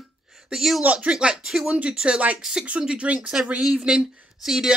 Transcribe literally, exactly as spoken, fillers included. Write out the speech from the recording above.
That you lot drink like two hundred to like six hundred drinks every evening. So you do.